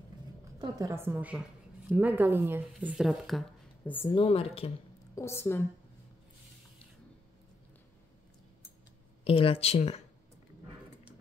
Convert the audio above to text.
To teraz może megalinię zdrapka z numerkiem 8. I lecimy.